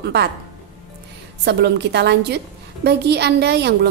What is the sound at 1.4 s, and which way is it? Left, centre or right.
A woman's voice, right.